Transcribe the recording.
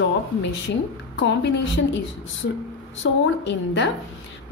Job machine combination is shown in the.